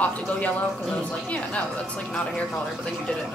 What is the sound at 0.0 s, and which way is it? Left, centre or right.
Speech, centre.